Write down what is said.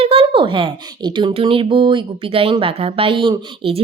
গল্প। হ্যাঁ, এই টুনটুনির বই, গুপি গাইন বাঘা বাইন, এই যে।